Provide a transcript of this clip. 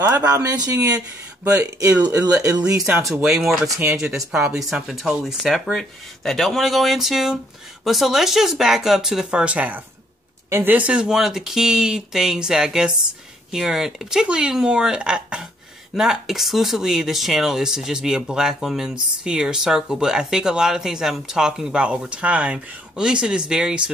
Thought about mentioning it, but it leads down to way more of a tangent that's probably something totally separate that I don't want to go into. But so let's just back up to the first half. And this is one of the key things that I guess here, particularly more, not exclusively this channel is to just be a black woman's sphere circle, but I think a lot of things I'm talking about over time, or at least it is very